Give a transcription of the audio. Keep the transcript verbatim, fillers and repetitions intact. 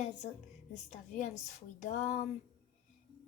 Zostawiłem swój dom.